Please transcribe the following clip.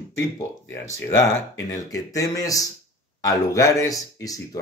Tipo de ansiedad en el que temes a lugares y situaciones.